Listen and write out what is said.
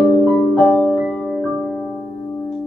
(no speech)